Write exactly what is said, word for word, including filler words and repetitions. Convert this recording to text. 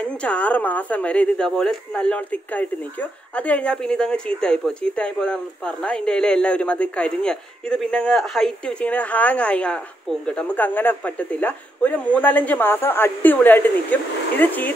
അഞ്ചാറ് മാസം വരെ ഇത് ഇതേപോലെ നല്ലോണം തിക്കായിട്ട് നിൽക്കും. അത് കഴിഞ്ഞാൽ പിന്നെ ഇതങ്ങ് ചീത്തയായി പോകും. ചീത്തയായി പോകുന്ന പറഞ്ഞാൽ ഇതിന്റെ ഇല എല്ലാം ഒരുമാതിരി കരിഞ്ഞ് ഇത് പിന്നെ അങ്ങ് ഹൈറ്റ് വെച്ച് ഇങ്ങനെ ഹാങ് ആയി പോകും കേട്ടോ. നമുക്ക് അങ്ങനെ പറ്റത്തില്ല. ഒരു മൂന്നാലഞ്ച് മാസം അടിപൊളിയായിട്ട് നിൽക്കും. ഇത് ചീത്ത.